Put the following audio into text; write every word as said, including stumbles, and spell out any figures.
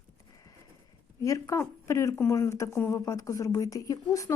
Перевірка. Перевірку можна в такому випадку зробити і усно.